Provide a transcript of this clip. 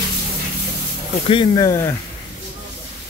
وكاين.